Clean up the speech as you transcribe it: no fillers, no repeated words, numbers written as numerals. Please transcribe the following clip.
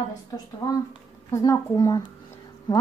Радость, то, что вам знакомо.